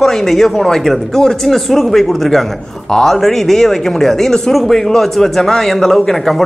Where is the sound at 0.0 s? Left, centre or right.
Centre.